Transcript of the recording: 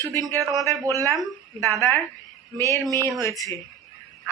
দিনকে তোমাদের বললাম দাদার মেয়ের মেয়ে হয়েছে।